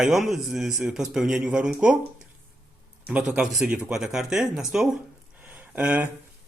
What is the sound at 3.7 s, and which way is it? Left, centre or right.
Speech, centre.